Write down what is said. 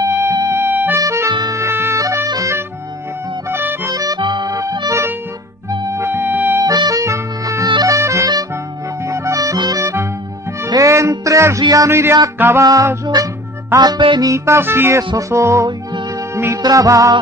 Entre riano iré a caballo, apenitas si eso soy, mi trabajo.